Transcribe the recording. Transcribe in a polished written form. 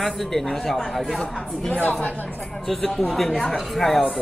他是点牛小排，就是一定要就是固定菜要多。